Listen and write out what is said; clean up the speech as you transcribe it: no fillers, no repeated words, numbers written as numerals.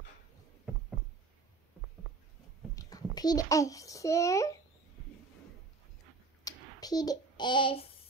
फिर ऐसे, फिर ऐसे।